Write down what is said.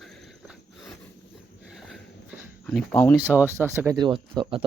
आणि 5:45 वाजता असं काहीतरी वाजता. आता.